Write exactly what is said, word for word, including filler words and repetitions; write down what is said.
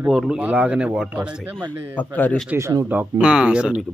బోర్లు ఇలాగనే వాటర్ వస్తాయి. పక్కా registration, document clear మీకు.